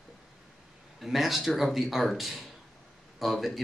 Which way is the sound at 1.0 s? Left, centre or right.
Centre.